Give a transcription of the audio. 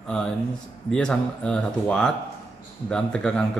Ini dia 1 watt dan tegangan.